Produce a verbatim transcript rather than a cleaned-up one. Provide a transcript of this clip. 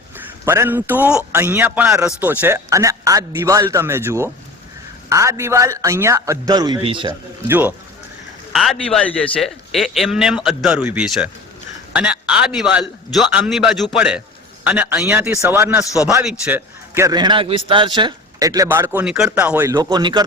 પરંતુ અહીંયા પણ આ રસ્તો છે અને આ દિવાલ તમે જુઓ, આ દિવાલ અહીંયા અદ્ધર ઊભી છે. જુઓ, આ દિવાલ જે છે એ એમને એમ અદ્ધર ઊભી છે અને આ દિવાલ જો આમની બાજુ પડે અને અહીંયાથી સવારના સ્વાભાવિક છે કે રહેણાંક વિસ્તાર છે એટલે બાળકો નીકળતા હોય, લોકો નીકળતા.